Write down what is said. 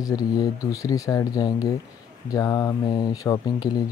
ज़रिए दूसरी साइड जाएंगे जहां हमें शॉपिंग के लिए।